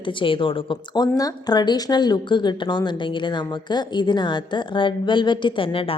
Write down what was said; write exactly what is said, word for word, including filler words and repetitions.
ചെയ്ത് കൊടുക്കും. ഒന്ന് ട്രഡീഷണൽ ലുക്ക് കിട്ടണമെന്നുണ്ടെങ്കിൽ നമുക്ക് ഇതിനകത്ത് റെഡ് വെൽവെറ്റിൽ തന്നെ.